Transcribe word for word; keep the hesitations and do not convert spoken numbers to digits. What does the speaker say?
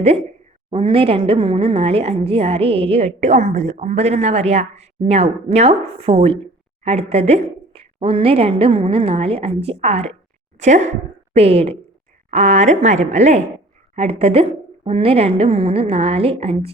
ഒന്ന് രണ്ട് മൂന്ന് നാല് അഞ്ച് ആറ് ഏഴ് എട്ട് ഒമ്പത്. ഒമ്പതിനെന്നാ പറയുക? Now, now Phul. അടുത്തത് ഒന്ന് രണ്ട് മൂന്ന് നാല് അഞ്ച് ആറ്, ച പേട്, ആറ് മരം അല്ലേ? അടുത്തത് ഒന്ന് രണ്ട് മൂന്ന് നാല് അഞ്ച്.